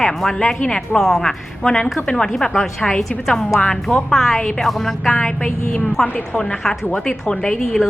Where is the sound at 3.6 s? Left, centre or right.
Centre.